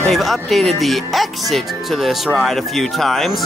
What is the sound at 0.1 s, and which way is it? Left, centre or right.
Speech, centre.